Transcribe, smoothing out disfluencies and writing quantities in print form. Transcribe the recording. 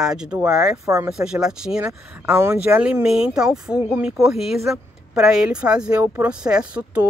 Do ar, forma essa gelatina, aonde alimenta o fungo micorriza para ele fazer o processo todo.